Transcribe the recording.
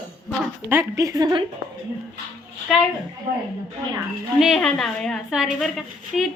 धाकटी सून काय, नेहा नाव आहे. हा, सॉरी बरं का ती.